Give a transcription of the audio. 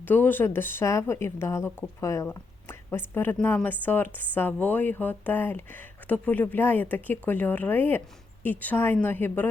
Дуже дешево і вдало купила. Ось перед нами сорт Савой Готель. Хто полюбляє такі кольори і чайно-гібрид.